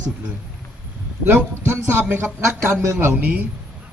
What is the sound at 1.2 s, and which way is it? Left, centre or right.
A man's voice, right.